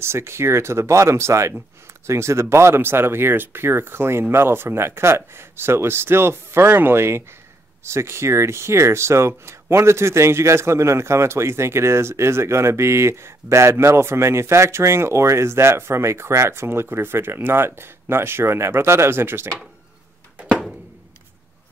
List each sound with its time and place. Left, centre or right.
0.0 s speech: right